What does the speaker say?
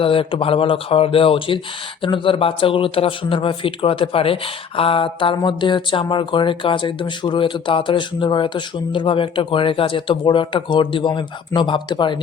তাদের একটু ভালো ভালো খাবার দেওয়া উচিত, যেন তাদের বাচ্চাগুলো তারা সুন্দরভাবে ফিড করাতে পারে। আর তার মধ্যে হচ্ছে আমার ঘরের কাজ একদম শুরু। এত তাড়াতাড়ি সুন্দরভাবে, এত সুন্দরভাবে একটা ঘরের কাজ, এত বড় একটা ঘর দিব আমি ভাবনাও ভাবতে পারিনি।